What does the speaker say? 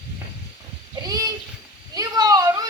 Рій, ліворуч.